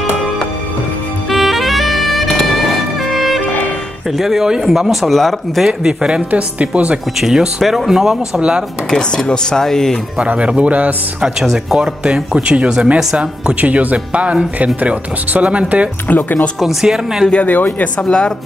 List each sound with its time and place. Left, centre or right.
1.3 s music: centre
3.3 s music: left
4.2 s speech: centre
5.7 s speech: centre
7.2 s speech: centre
8.4 s speech: centre
9.1 s speech: centre
10.2 s speech: right
11.5 s speech: centre
13.6 s speech: right
16.1 s speech: left
16.6 s speech: centre
17.3 s speech: left
17.9 s speech: centre